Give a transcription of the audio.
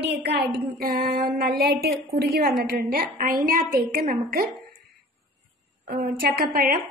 പൊടിയൊക്കെ നല്ലതായിട്ട് കുറുകി വന്നിട്ടുണ്ട്. അതിനകത്തേക്ക് നമുക്ക് ചക്കപ്പഴം.